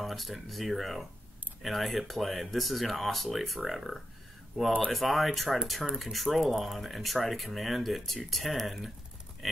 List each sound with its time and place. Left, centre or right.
0.0 s speech: centre